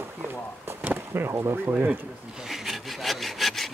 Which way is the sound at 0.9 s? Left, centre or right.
Right.